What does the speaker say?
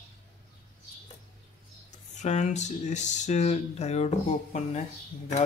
Friends, इस diode को अपन ने निकाल।